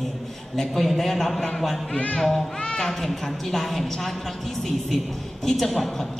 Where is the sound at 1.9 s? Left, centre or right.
Left.